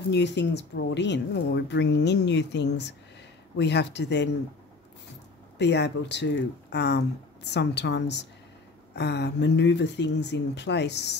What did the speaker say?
New things brought in, or we're bringing in new things, we have to then be able to sometimes maneuver things in place.